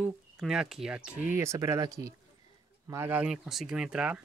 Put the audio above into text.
Nem aqui, aqui, essa beirada aqui. Mas a galinha conseguiu entrar.